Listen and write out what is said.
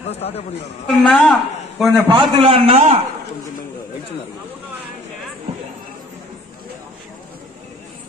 கொஞ்சம் பாத்துலாம்னா.